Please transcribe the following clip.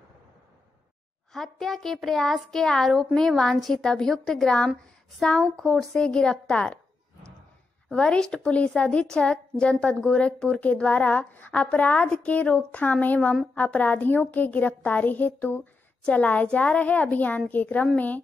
हत्या के प्रयास के आरोप में वांछित अभियुक्त ग्राम साऊखोट से गिरफ्तार। वरिष्ठ पुलिस अधीक्षक जनपद गोरखपुर के द्वारा अपराध के रोकथाम एवं अपराधियों के गिरफ्तारी हेतु चलाए जा रहे अभियान के क्रम में।